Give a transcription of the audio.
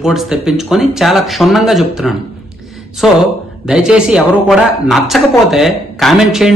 Reports తెప్పించుకొని చాలా క్షుణ్ణంగా చెప్తున్నాను. సో దయచేసి ఎవరు కూడా నచ్చకపోతే కామెంట్ చేయండి.